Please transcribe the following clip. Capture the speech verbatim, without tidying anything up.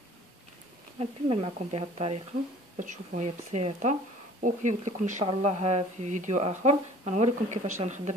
غنكمل معكم بهذه الطريقة، كتشوفوا هي بسيطة، وكي قلت لكم ان شاء الله في فيديو آخر غنوريكم كيفاش غنخدم.